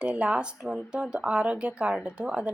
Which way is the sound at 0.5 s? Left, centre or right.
Centre.